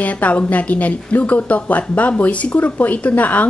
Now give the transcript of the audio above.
Tinatawag natin na lugaw tokwa at baboy, siguro po ito na ang